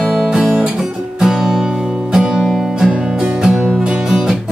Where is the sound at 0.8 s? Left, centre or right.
Centre.